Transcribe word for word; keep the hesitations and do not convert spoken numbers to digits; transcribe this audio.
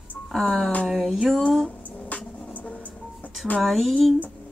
Are you trying?